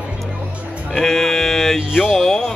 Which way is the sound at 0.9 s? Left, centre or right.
Centre.